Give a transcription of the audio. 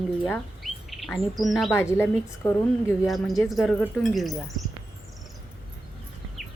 घेऊया आणि पुन्हा भाजीला मिक्स करून घेऊया, म्हणजेच गरगटून घेऊया.